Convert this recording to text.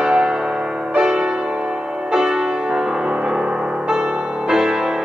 (no speech)